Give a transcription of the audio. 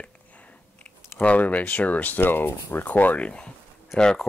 Probably make sure we're still recording. Yeah, of